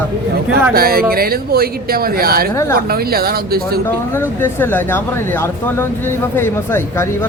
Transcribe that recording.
എനിക്കൊരു ആഗ്രഹമുള്ള എങ്ങനെയാലും പോയി കിട്ടിയാ മതി, ആരും അങ്ങനല്ല. കൊണ്ടുപോയില്ല, അതാണ് ഉദ്ദേശിച്ചത് കുട്ടി. കൊണ്ടുപോകുന്ന ഉദ്ദേശമല്ല, ഞാൻ പറഞ്ഞില്ലേ, അടുത്ത കൊല്ലം വെച്ച് ഇവ ഫേമസ് ആയി. കാര്യം ഇവ.